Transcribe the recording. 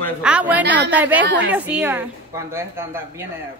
Ah, bueno, tal vez Julio sí va. Cuando esta anda, viene.